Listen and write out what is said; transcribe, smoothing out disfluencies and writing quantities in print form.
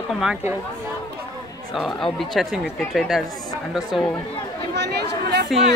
Market. So I'll be chatting with the traders and also see.